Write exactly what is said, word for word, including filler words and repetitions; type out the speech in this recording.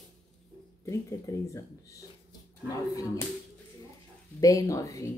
trinta e três anos. Novinha. Bem novinha.